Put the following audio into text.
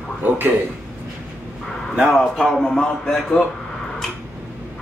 Okay, now I'll power my mount back up.